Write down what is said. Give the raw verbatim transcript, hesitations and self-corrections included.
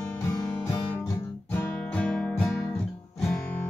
(no speech)